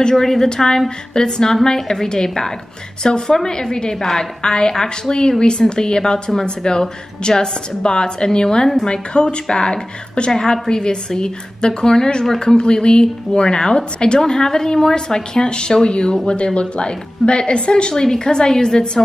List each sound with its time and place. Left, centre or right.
0.1 s a woman's voice: centre; by 14.2 s left
14.2 s a woman's voice: left
18.0 s a woman's voice: left